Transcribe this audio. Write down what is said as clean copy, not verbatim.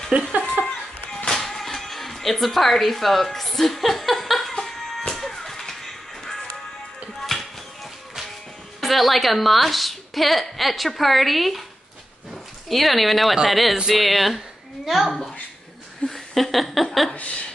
It's a party, folks. Is it like a mosh pit at your party? You don't even know what that is, do you? Nope. Gosh.